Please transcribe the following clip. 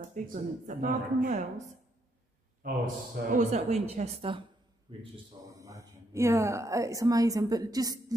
That big one. Is that Barkham Wells? Oh, it's, Or is that Winchester? Winchester, I would imagine. Yeah, it's amazing. But just